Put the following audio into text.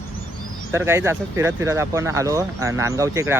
तर काही असंच फिरत फिरत आपण आलो नांदगावच्या इकडे.